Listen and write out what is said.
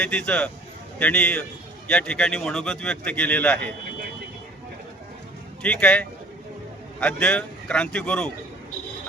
त्यांनी या ठिकाणी मनोगत व्यक्त केलेलं आहे. ठीक आहे, आद्य क्रांतिगुरू.